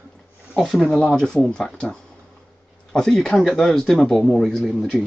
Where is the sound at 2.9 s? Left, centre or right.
Centre.